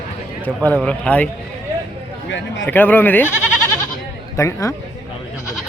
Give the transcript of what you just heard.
చెప్పాలి bro. Hi, ఎక్కడ bro మీది? ఆ?